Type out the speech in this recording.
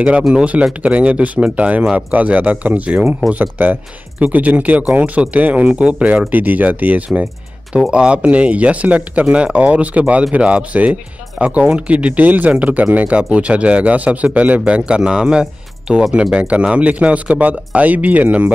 अगर आप no select करेंगे तो इसमें टाइम आपका ज़्यादा कंज्यूम हो सकता है, क्योंकि जिनके अकाउंट्स होते हैं उनको प्रायोरिटी दी जाती है इसमें। तो आपने यस सेलेक्ट करना है और उसके बाद फिर आपसे अकाउंट की डिटेल्स एंटर करने का पूछा जाएगा। सबसे पहले बैंक का नाम है तो अपने बैंक का नाम लिखना है। उसके बाद IBAN number।